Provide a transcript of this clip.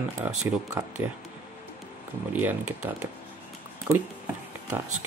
sirup cut ya. Kemudian kita klik, kita.